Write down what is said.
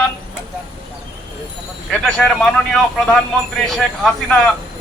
এদেশের মাননীয় প্রধানমন্ত্রী শেখ হাসিনা।